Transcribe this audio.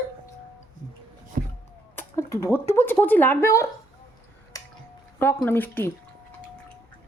ধরতে বলছি, কচি লাগবে ওর। টক না মিষ্টি?